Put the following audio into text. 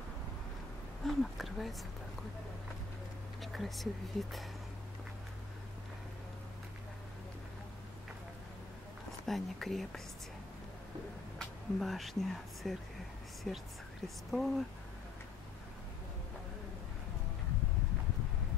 Нам открывается вот такой очень красивый вид. Здание крепости, башня церкви Сердца Христова.